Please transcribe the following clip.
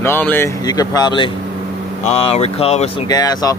Normally, you could probably recover some gas off